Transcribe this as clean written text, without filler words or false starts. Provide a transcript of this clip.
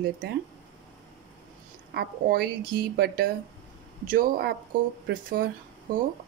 लेते हैं। आप ऑयल, घी, बटर जो आपको प्रेफर हो।